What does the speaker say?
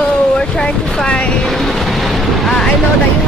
So we're trying to find. I know that you